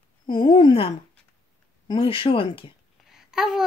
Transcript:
Умном мышонке. А.